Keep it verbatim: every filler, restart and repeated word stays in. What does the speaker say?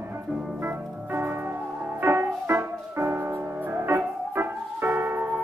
(no speech)